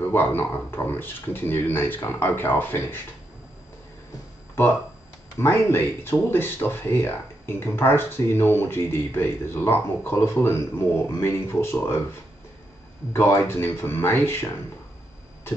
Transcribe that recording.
Well, not have a problem, it's just continued and then it's gone, okay, I've finished. But mainly, it's all this stuff here. In comparison to your normal GDB, there's a lot more colourful and more meaningful sort of guides and information to